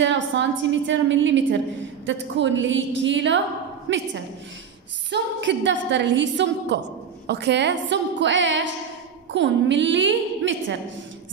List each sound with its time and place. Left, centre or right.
0.0 s a woman's voice: right
5.1 s a woman's voice: right